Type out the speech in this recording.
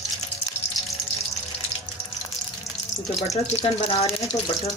क्योंकि butter chicken बना रहे हैं तो बटर।